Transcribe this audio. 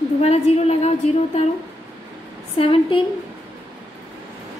दोबारा 0 लगाओ, 0 उतारो, 17।